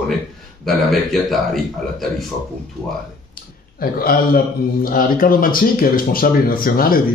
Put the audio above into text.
Dalla vecchia Tari alla tariffa puntuale. Ecco, a Riccardo Mancin, che è responsabile nazionale di